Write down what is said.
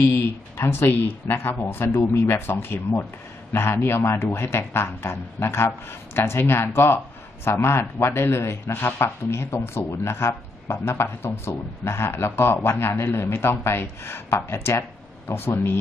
B ทั้ง C นะครับผมซันดูมีแบบ 2 เข็มหมดนะฮะนี่เอามาดูให้แตกต่างกันนะครับ การใช้งานก็สามารถวัดได้เลยนะครับ ปรับตรงนี้ให้ตรงศูนย์นะครับ ปรับหน้าปัดให้ตรงศูนย์นะฮะแล้วก็วัดงานได้เลยไม่ต้องไปปรับ adjust ตรงส่วนนี้